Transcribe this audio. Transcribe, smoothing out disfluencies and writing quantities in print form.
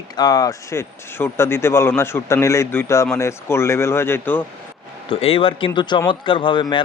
শেট, শুটটা দিতে পারলো না, শুটটা নিলেই দুইটা মানে স্কোর লেভেল হয়ে যেত। তো এইবার কিন্তু চমৎকারভাবে।